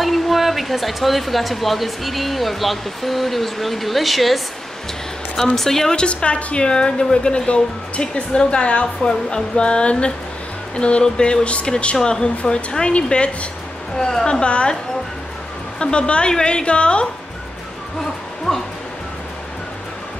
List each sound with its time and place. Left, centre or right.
0.0 s speech: centre
5.6 s a woman's voice: centre
5.9 s a woman's voice: left
8.8 s a woman's voice: left
12.9 s a woman's voice: left
13.9 s a woman's voice: centre
14.2 s a woman's voice: left
15.8 s a woman's voice: left
18.5 s music: centre